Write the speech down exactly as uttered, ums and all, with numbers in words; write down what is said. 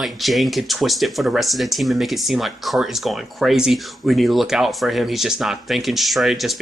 Like Jane could twist it for the rest of the team and make it seem like Kurt is going crazy. We need to look out for him. He's just not thinking straight just